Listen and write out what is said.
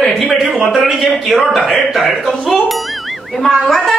બેઠી બેઠી વાંદરાની જેમ કેરો ઢહેડ ઢહેડ કરું છું. એ માંગવા.